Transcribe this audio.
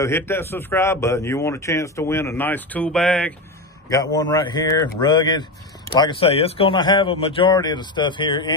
Hit that subscribe button. You want a chance to win a nice tool bag. Got one right here, rugged. Like I say, it's going to have a majority of the stuff here.